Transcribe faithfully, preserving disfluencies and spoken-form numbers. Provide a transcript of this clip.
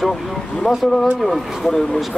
今更何をこれ蒸し。